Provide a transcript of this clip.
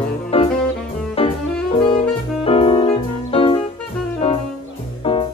(no speech)